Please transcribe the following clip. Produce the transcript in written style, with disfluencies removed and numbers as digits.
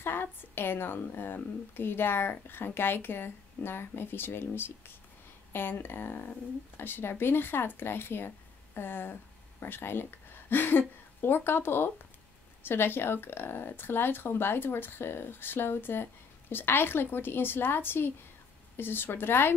Gaat. En dan kun je daar gaan kijken naar mijn visuele muziek. En als je daar binnen gaat, krijg je waarschijnlijk oorkappen op. Zodat je ook het geluid gewoon buiten wordt gesloten. Dus eigenlijk wordt die installatie is een soort ruimte.